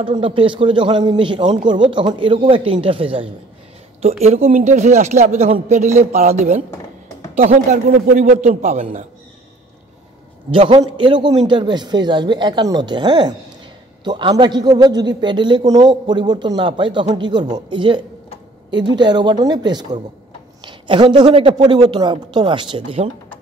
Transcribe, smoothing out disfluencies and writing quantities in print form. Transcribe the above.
বাটনটা প্রেস করে যখন আমি মেশিন অন করব তখন এরকম একটা ইন্টারফেস আসবে। তো এরকম ইন্টারফেস আসলে আপনি যখন পেডেলে পাড়া দেবেন তখন তার কোনো পরিবর্তন পাবেন না। যখন এরকম ইন্টারফেস আসবে 51-তে, হ্যাঁ, তো আমরা কি করব, যদি প্যাডেলে কোনো পরিবর্তন না পাই তখন কি করব, এই যে এই দুইটা অ্যারো বাটনে প্রেস করব। এখন দেখুন একটা পরিবর্তন আসছে, দেখুন।